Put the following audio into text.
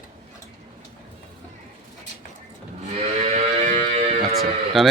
আচ্ছা, টানে।